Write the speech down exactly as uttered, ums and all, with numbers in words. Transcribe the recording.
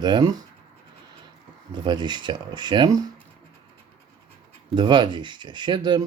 dwadzieścia osiem, dwadzieścia siedem.